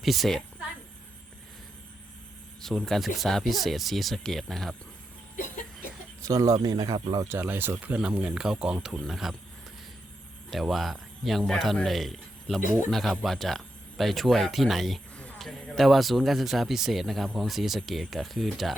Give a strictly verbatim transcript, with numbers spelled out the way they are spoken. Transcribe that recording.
พิเศษ ศูนย์การศึกษาพิเศษศรีสะเกษนะครับ ส่วนรอบนี้นะครับ เราจะไลฟ์สดเพื่อนำเงินเข้ากองทุนนะครับ แต่ว่ายังบ่ทันได้ระบุนะครับว่าจะไปช่วยที่ไหน แต่ว่าศูนย์การศึกษาพิเศษนะครับของศรีสะเกษก็คือจะ